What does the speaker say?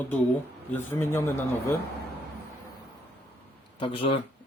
Modułu jest wymieniony na nowy. Także